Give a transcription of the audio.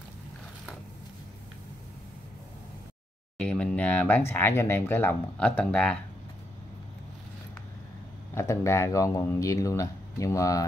Thì mình bán xả cho anh em cái lồng ếch Tân Đa. Ở Tân Đa gon còn zin luôn nè, nhưng mà.